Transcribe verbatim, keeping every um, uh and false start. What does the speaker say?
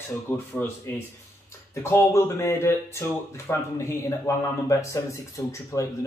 So good for us is. The call will be made to the Combined Plumbing and Heating at landline number seven six two triple eight with the